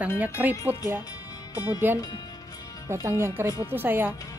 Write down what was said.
Batangnya keriput ya. Kemudian batang yang keriput itu saya